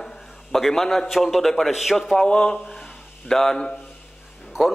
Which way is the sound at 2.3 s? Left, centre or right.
Left.